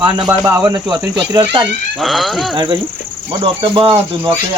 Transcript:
12 ને 12 52 ને 34 34 48. ત્યાર પછી? માં ડોક્ટર બંધ, તું નોકરી.